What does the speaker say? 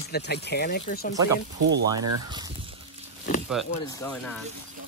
The Titanic or something? It's like a pool liner. But what is going on?